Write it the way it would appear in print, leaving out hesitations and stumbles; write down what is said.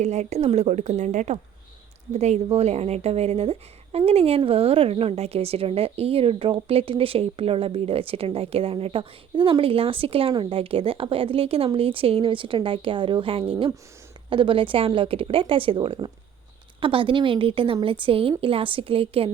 ആയിട്ട് നമ്മൾ കൊടുക്കുന്നുണ്ട് കേട്ടോ. അപ്പോൾ ഇതുപോലെയാണ് കേട്ടോ വരുന്നത്. അങ്ങനെ ഞാൻ വേറൊരെണ്ണം ഉണ്ടാക്കി വെച്ചിട്ടുണ്ട്. ഈ ഒരു ഡ്രോപ്ലെറ്റിന്റെ ഷേപ്പിലുള്ള ബീഡ് വെച്ചിട്ടുണ്ടാക്കിയതാണ് കേട്ടോ. ഇത് നമ്മൾ ഇലാസ്റ്റിക്കിലാണ് ഉണ്ടാക്കിയത്. അപ്പോൾ അതിലേക്ക് നമ്മൾ ഈ ചെയിൻ വെച്ചിട്ടുണ്ടാക്കിയ ആ ഒരു ഹാങ്ങിങ്ങും അതുപോലെ ചാം ലോക്കറ്റ് കൂടെ അറ്റാച്ച് ചെയ്ത് കൊടുക്കണം. അപ്പോൾ അതിന് വേണ്ടിയിട്ട് നമ്മൾ ചെയിൻ ഇലാസ്റ്റിക്കിലേക്ക് തന്നെ